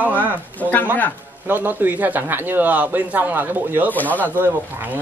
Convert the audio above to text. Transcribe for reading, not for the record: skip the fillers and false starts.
Mà căng nhá. Nó tùy theo, chẳng hạn như bên trong là cái bộ nhớ của nó là rơi vào khoảng.